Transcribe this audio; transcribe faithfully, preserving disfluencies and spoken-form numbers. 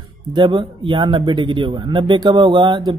जब यहाँ नब्बे डिग्री होगा। नब्बे कब होगा? जब।